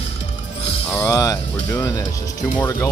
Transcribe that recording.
All right, we're doing this. There's two more to go.